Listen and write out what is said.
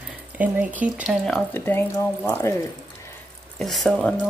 And they keep turning off the dang on water. It's so annoying.